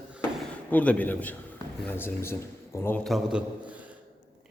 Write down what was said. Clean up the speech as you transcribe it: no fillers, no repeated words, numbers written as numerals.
Burada belə bir mənzilimizin qonaq otağıdır.